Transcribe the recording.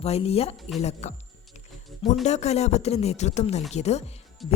വലിയ ഇളക്കം. മുണ്ട കലാപത്തിന് നേതൃത്വം നൽകിയത്.